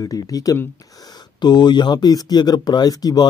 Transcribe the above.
ठीक है। तो यहाँ पे इसकी अगर प्राइस की बात।